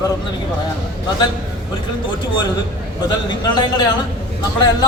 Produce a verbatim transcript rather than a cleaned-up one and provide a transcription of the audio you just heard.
വേറെ ഒന്നും എനിക്ക് പറയാനില്ല. ബദൽ ഒരിക്കലും തോറ്റു പോകരുത്. ബദൽ നിങ്ങളുടെയും കൂടെയാണ്, നമ്മുടെ എല്ലാ.